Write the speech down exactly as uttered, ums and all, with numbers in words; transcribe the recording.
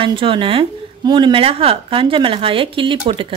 காஞ்சோன்னு மூணு மிளகா, காஞ்ச மிளகாயை கிள்ளி போட்டுக்க.